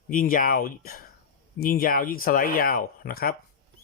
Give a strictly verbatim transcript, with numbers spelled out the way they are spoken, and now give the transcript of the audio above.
ยิ่งยาว ยิ่งยาวยิ่งสไลด์ยาวนะครับ